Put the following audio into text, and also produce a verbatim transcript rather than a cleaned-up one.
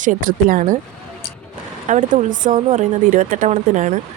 ക്ഷേത്രത്തിലാണ്. അവിടുത്തെ ഉത്സവം എന്ന് പറയുന്നത് ഇരുപത്തെട്ടാം ഓണത്തിനാണ്.